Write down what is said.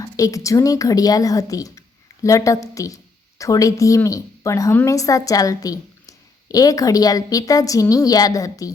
એક જૂની ઘડિયાળ હતી, લટકતી, થોડી ધીમી, પણ હંમેશા ચાલતી. એ ઘડિયાળ પિતાજીની યાદ હતી.